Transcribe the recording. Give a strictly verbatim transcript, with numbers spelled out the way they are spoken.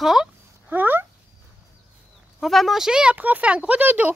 Hein? On va manger et après on fait un gros dodo.